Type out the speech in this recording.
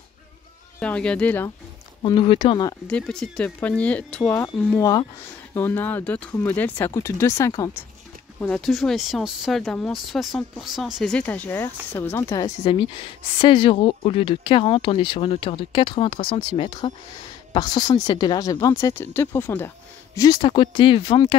Regardez là, en nouveauté, on a des petites poignées, toi, moi. Et on a d'autres modèles, ça coûte 2,50. On a toujours ici en solde à moins 60% ces étagères. Si ça vous intéresse, les amis, 16 € au lieu de 40. On est sur une hauteur de 83 cm par 77 de large et 27 de profondeur. Juste à côté, 24.